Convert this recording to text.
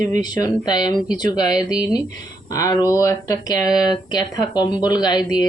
ভীষণ, তাই আমি কিছু গায়ে দিইনি। আর ও একটা ক্যাথা কম্বল গায়ে দিয়ে।